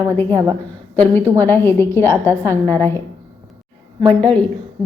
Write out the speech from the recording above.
घ्यावा, तर मी तुम्हाला हे देखील आता सांगणार आहे. मंडळी.